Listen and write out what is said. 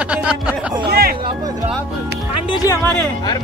पांडे जी हमारे।